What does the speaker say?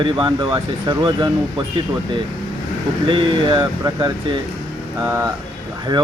बांधव असे सर्वजण उपस्थित होते. कुठल्याही प्रकारचे हव्या.